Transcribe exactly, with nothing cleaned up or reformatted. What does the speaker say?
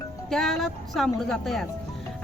त्याला सामोरं जात आहे आज.